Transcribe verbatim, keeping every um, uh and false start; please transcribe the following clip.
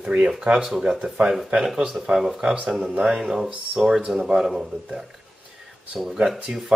Three of Cups, we've got the Five of Pentacles, the Five of Cups, and the Nine of Swords on the bottom of the deck. So we've got two